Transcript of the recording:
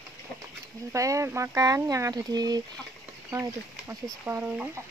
Supaya makan yang ada di, nah itu masih separuh ya.